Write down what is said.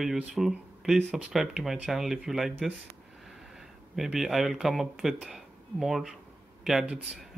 Useful. Please subscribe to my channel if you like this. Maybe I will come up with more gadgets.